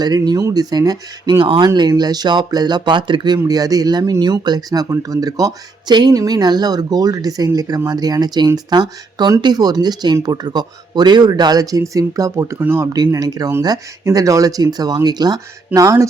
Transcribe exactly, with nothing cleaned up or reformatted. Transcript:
New டிசைனை நீங்கள் ஆன்லைனில், ஷாப்பில் இதெல்லாம் பார்த்துருக்கவே முடியாது. எல்லாமே நியூ கலெக்ஷனாக கொண்டு வந்திருக்கோம். செயினுமே நல்ல ஒரு கோல்டு டிசைனில் இருக்கிற மாதிரியான செயின்ஸ் தான். Twenty four inches chain போட்டிருக்கோம். ஒரே ஒரு டாலர் செயின் சிம்பிளாக போட்டுக்கணும் அப்படின்னு நினைக்கிறவங்க இந்த டாலர் செயின்ஸை வாங்கிக்கலாம். நானூற்றி.